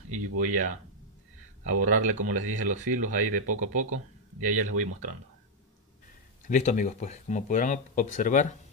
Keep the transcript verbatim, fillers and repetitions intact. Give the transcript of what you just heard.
Y voy a, a borrarle, como les dije, los filos ahí de poco a poco, y ahí ya les voy mostrando. Listo amigos, pues como podrán observar,